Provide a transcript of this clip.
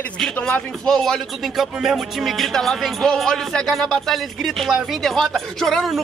Eles gritam, lá vem flow, olho tudo em campo, mesmo time grita, lá vem gol. Olha o CH na batalha, eles gritam, lá vem derrota. Chorando no